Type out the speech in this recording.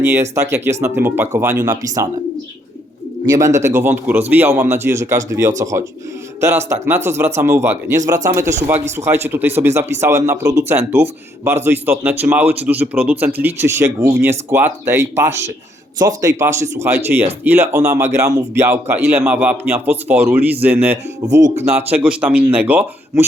Nie jest tak, jak jest na tym opakowaniu napisane. Nie będę tego wątku rozwijał, mam nadzieję, że każdy wie, o co chodzi. Teraz tak, na co zwracamy uwagę? Nie zwracamy też uwagi, słuchajcie, tutaj sobie zapisałem na producentów, bardzo istotne, czy mały, czy duży producent, liczy się głównie skład tej paszy. Co w tej paszy, słuchajcie, jest? Ile ona ma gramów białka, ile ma wapnia, fosforu, lizyny, włókna, czegoś tam innego.